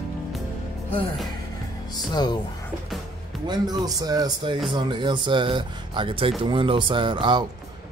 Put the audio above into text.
Alright, so window side stays on the inside. I can take the window side out.